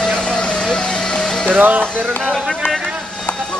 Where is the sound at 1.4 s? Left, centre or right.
Right.